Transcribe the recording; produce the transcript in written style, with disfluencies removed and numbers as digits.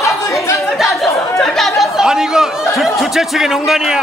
절대 안 졌어. 절대 안 졌어. 아니 이거 주최 측의 농간이야.